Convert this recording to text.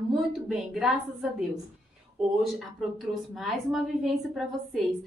Muito bem, graças a Deus. Hoje a Pro trouxe mais uma vivência para vocês.